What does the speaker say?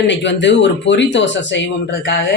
இன்னைக்கு வந்து ஒரு பொரி தோசை செய்வோன்றதுக்காக.